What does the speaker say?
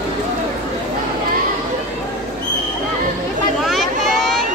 ไม่เป็น